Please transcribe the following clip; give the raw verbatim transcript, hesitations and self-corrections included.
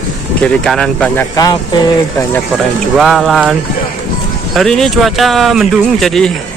Kiri kanan banyak kafe, banyak orang jualan. Hari ini cuaca mendung, jadi.